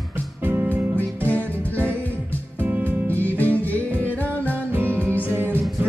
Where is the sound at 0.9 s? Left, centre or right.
Left.